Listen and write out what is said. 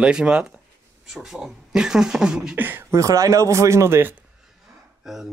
Leef je, maat? Soort van. Moet je gordijn open of is het nog dicht? Ja.